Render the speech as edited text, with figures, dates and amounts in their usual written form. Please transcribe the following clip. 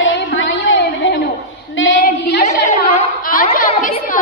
भाइयों एवं बहनों, मैं दिया शर्मा आज आपके।